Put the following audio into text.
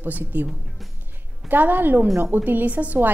Dispositivo. Cada alumno utiliza su